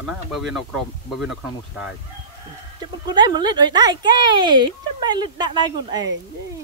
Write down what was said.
ណាបើវានៅក្រោមបើវានៅក្នុងនោះស្ដាយ ចាំខ្លួនឯងមកលិតឲ្យដៃគេចាំបែលិតដាក់ដៃខ្លួនឯង។